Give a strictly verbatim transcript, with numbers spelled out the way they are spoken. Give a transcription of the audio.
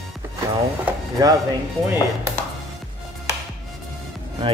Então já vem com ele.